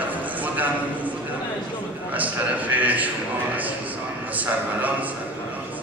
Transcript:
خودم، از طرف شما عزیزان و سروران.